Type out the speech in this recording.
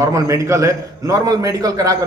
Normal medical है, normal medical करा कर।